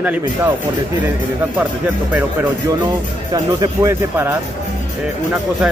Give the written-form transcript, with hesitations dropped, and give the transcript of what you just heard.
Alimentado, por decir, en esas partes, ¿cierto? Pero yo no, o sea, no se puede separar una cosa de